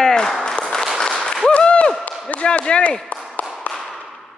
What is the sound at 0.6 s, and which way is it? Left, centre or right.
Applause, centre.